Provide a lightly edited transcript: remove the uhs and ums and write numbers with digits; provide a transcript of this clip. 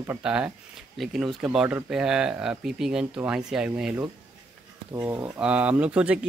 पड़ता है, लेकिन उसके बॉर्डर पे है पीपीगंज, तो वहीं से आए हुए हैं लोग। तो हम लोग सोचे कि